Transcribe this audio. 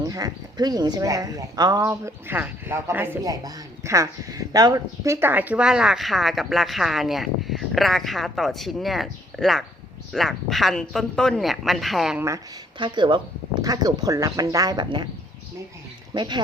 ฮะผู้หญิงใช่ไหมคะ ผู้ใหญ่ อ๋อค่ะ เราก็เป็นผู้ใหญ่บ้าน ค่ะ แล้วพี่ตาคิดว่าราคากับราคาเนี่ย ราคาต่อชิ้นเนี่ย หลักพันต้นๆเนี่ย มันแพงไหมถ้าเกิดผลลัพธ์มันได้แบบเนี้ย ไม่แพง ไม่แพ